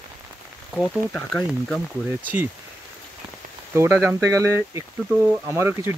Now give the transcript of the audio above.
কত টাকা ইনকাম করেছি। তো ওটা জানতে গেলে একটু তো আমারও কিছু।